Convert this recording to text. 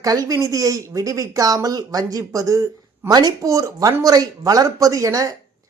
கல்வி நிதியை விடுவிக்காமல் வஞ்சிப்பது, மணிப்பூர் வன்முறை வளர்ப்பது என.